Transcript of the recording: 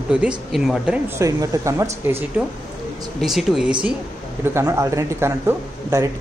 To this inverter. So inverter converts AC to DC to AC. It will convert alternative current to direct.